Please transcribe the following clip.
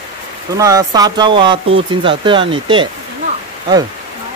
Tụi nó xa trâu à, tu chính giờ tưa này tệ. Ừ.